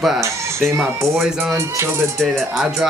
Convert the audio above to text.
They my boys until the day that I drop.